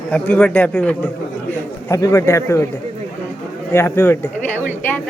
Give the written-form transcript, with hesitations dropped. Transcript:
Happy birthday, happy birthday, happy birthday, happy birthday, hey happy birthday. उलट्या.